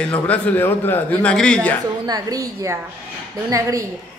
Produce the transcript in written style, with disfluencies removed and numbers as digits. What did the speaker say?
En los brazos de otra, de una grilla. Brazos, una grilla, de una grilla.